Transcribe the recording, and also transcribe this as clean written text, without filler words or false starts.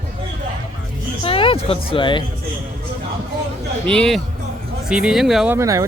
เอ้ยคนสวย มีสีนี้ยังเหลือว่าไม่ไหน